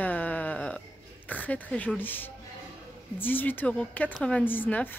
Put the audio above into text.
Très très joli. 18,99 €.